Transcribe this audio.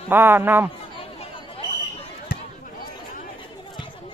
3-5.